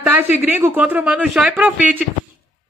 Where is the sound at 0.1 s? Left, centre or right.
Centre.